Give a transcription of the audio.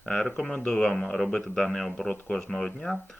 Рекомендую вам робити даний оборот кожного дня.